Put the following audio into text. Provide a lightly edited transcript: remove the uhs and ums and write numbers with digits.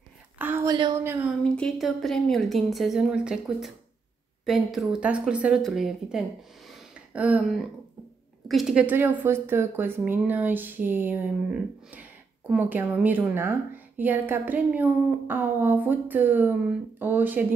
Aoleu, mi-am amintit premiul din sezonul trecut pentru taskul sărutului, evident. Câștigătorii au fost Cosmin și, cum o cheamă, Miruna, iar ca premiu au avut o ședință.